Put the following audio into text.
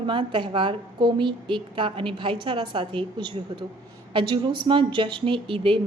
તહેવાર કોમી એકતા અને ભાઈચારા સાથે ઉજવ્યો હતો. આ જુલુસમાં જશ્ને ઈદે.